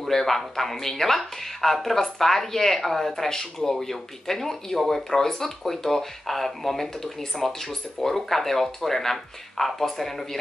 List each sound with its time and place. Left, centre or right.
0.1 s speech: centre